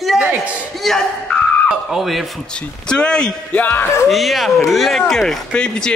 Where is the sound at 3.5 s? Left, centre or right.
Left.